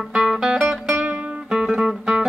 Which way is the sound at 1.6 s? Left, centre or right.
Centre.